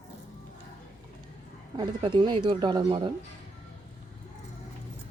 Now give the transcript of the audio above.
அடுத்து பார்த்திங்கன்னா இது ஒரு டாலர் மாடல்.